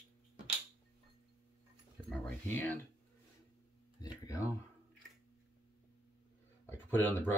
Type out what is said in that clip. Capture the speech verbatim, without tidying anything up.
Get my right hand. There we go. I can put it on the brush.